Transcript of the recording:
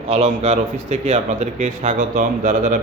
অলংকার অফিস থেকে আপনাদেরকে স্বাগতম। যারা যারা।